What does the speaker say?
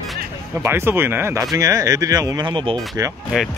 맛있어 보이네. 나중에 애들이랑 오면 한번 먹어볼게요. 네.